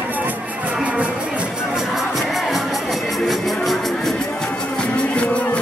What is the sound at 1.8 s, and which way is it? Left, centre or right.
Music, centre.